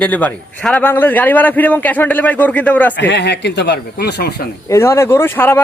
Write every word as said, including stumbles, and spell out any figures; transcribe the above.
Delivery. সারা বাংলাদেশ গাড়ি ভাড়া free এবং cash on delivery গরু কিনতে পারবো আজকে। হ্যাঁ হ্যাঁ কিনতে পারবে, কোনো সমস্যা নেই। এই ধরনের গরু সারা।